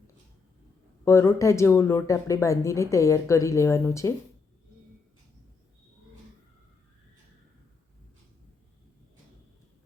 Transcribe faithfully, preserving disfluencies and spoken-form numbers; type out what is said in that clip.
પરોઠા જેવો લોટ આપણે બાંધીને તૈયાર કરી લેવાનો છે.